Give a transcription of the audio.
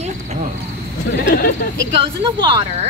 Oh. It goes in the water.